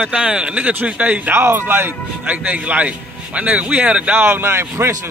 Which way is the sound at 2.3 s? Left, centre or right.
Right.